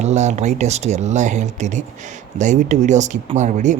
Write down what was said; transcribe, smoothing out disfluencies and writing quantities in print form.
ಎಲ್ಲ ರೈಟ್ ಎಷ್ಟು ಎಲ್ಲ ಹೇಳ್ತೀನಿ. ದಯವಿಟ್ಟು ವಿಡಿಯೋ ಸ್ಕಿಪ್ ಮಾಡಬೇಡಿ.